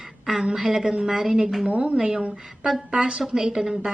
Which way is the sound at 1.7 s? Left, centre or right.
Right.